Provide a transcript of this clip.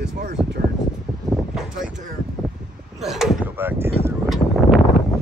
As far as it turns, tight there. Go back the other way.